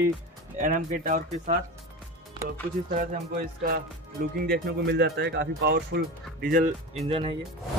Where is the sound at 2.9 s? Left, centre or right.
Right.